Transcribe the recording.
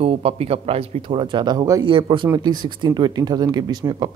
तो पपी का प्राइस भी थोड़ा ज़्यादा होगा। ये अप्रोक्सीमेटली 16,000 to 18,000 के बीच में पपी।